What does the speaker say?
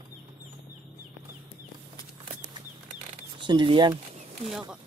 Sendirian? Iya kok.